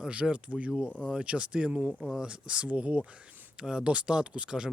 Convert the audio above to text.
Жертвую частину свого достатку, скажімо.